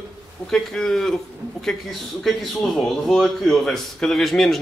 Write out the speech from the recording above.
O que é que isso levou? Levou a que houvesse cada vez menos